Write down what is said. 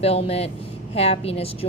Fulfillment, happiness, joy.